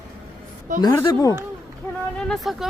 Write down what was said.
Baba, Nerede bu? Kenarlarına saklan.